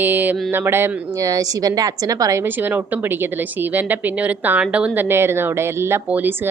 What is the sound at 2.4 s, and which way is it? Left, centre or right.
A woman's voice, right.